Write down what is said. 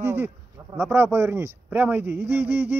Иди, иди. Направо повернись. Прямо иди. Иди, иди, иди.